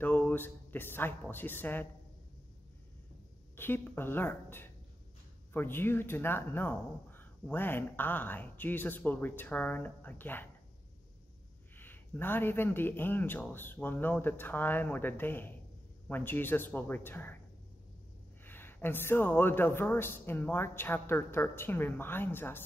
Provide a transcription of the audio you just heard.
Those disciples. He said, "Keep alert, for you do not know when I, Jesus, will return again." Not even the angels will know the time or the day when Jesus will return. And so the verse in Mark chapter 13 reminds us.